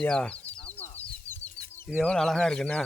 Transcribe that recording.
ஐயா, இது எவ்வளோ அழகாக இருக்குண்ணா.